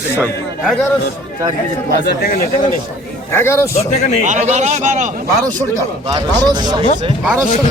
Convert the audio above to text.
1100, 1100, 1200 টাকা, 1200, 1200।